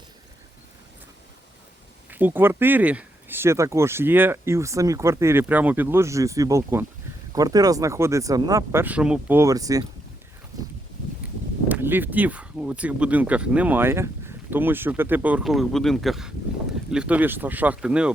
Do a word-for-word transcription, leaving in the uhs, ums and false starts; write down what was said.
У квартирі ще також є і в самій квартирі прямо під лоджією свій балкон. Квартира знаходиться на першому поверсі. Ліфтів у цих будинках немає, тому що в п'ятиповерхових будинках ліфтові шахти не.